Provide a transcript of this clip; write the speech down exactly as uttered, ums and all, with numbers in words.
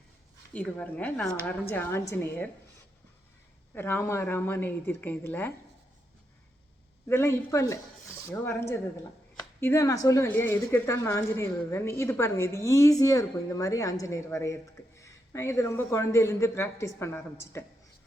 இது பாருங்க, நான் வரைஞ்ச ஆஞ்சநேயர். ராமா ராமான்னு எழுதியிருக்கேன் இதில். இதெல்லாம் இப்போ இல்லை, ஐயோ வரைஞ்சது இதெல்லாம். இதை நான் சொல்லுவேன் இல்லையா, எதுக்கு எடுத்தாலும் நான் ஆஞ்சநேயர் வருவேன். இது பாருங்கள், இது ஈஸியாக இருக்கும் இந்த மாதிரி ஆஞ்சநேயர் வரைகிறதுக்கு. நான் இது ரொம்ப குழந்தையிலேருந்து ப்ராக்டிஸ் பண்ண ஆரம்பிச்சிட்டேன்.